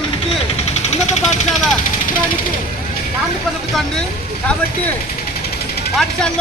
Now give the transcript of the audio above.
నుంచి ఉన్నత పాఠశాల శిఖరానికి నాంది పలుకుతుంది. కాబట్టి పాఠశాలలో.